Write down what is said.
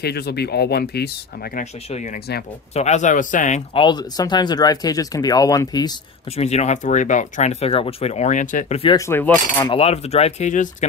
Cages will be all one piece. I can actually show you an example. So as I was saying, sometimes the drive cages can be all one piece, which means you don't have to worry about trying to figure out which way to orient it. But if you actually look on a lot of the drive cages, it's going